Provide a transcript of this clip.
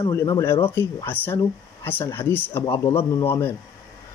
الإمام العراقي، وحسنه حسن الحديث أبو عبد الله بن النعمان.